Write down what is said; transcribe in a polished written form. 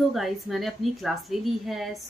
तो गाइस मैंने अपनी क्लास ले ली है।